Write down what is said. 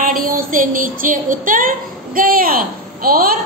झाड़ियों से नीचे उतर गया और।